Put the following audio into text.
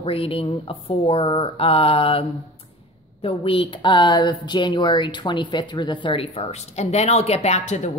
Reading for the week of January 25th through the 31st. And then I'll get back to the